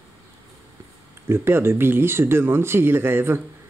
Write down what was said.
Le père de Billy se demande s'il rêve.